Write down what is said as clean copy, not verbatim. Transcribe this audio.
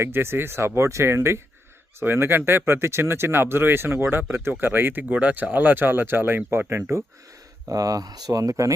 Like చేసి support చేయండి. So ఎందుకంటే ప్రతి చిన్న చిన్న అబ్జర్వేషన్ కూడా ప్రతి ఒక్క రైతుకి కూడా చాలా చాలా చాలా ఇంపార్టెంట్. సో అందుకని.